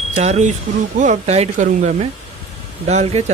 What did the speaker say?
चारों स्क्रू को अब टाइट करूंगा मैं डाल के।